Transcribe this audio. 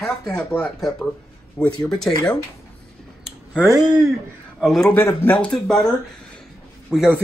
Have to have black pepper with your potato. Hey, a little bit of melted butter. We go through.